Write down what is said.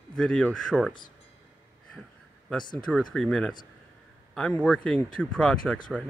Video shorts, less than 2 or 3 minutes. I'm working two projects right